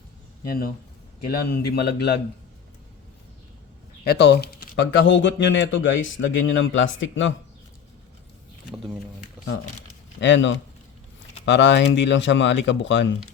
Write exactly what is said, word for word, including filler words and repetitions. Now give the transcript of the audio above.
Yan, no. Kailangan hindi malaglag. Eto, pagkahugot nyo nito guys, lagyan nyo ng plastic, no? Madumi naman. Oo. Ayan, no. Para hindi lang siya maalikabukan.